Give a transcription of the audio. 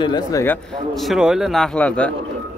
Sizlarga chiroyli narxlarda.